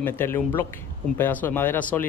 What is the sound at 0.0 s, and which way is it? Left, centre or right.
Speech, centre.